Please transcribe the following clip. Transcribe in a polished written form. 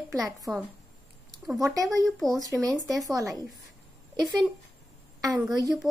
Platform. Whatever you post remains there for life. If in anger you